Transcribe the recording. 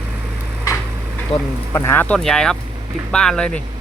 ต้นปัญหาต้นใหญ่ครับ ติดบ้านเลยนี่